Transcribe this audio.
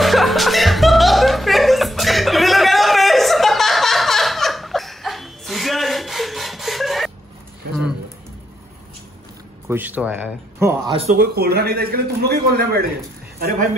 कुछ तो आया है। हाँ, आज तो कोई खोल रहा नहीं था, इसके लिए तुम लोग ही खोलने बैठे। अरे भाई।